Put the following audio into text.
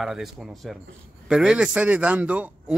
Para desconocernos. Pero él está heredando.